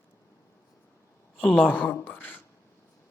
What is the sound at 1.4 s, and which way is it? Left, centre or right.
Speech, left.